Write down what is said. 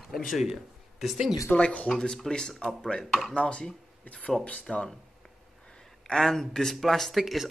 Let me show you. This thing used to like hold this place upright, but now see, it flops down. And this plastic is